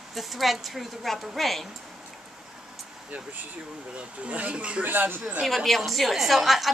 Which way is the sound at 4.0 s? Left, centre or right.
Right.